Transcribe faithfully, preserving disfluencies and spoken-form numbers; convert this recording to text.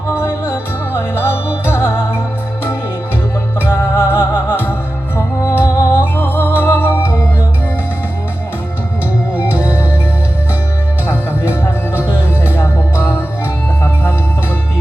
อยเลิศลอยล้ำค่า นี่คือมนตรา ของเมือง ครับกับเรียนท่านดรชัยยาพรหมานะครับท่านรัฐมนตรี